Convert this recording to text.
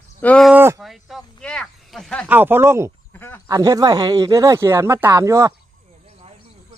เออ คอยต้องแยก เอาพ่อลุง อันเฮ็ดไว้ให้อีกเด้อ เขียนมาตามอยู่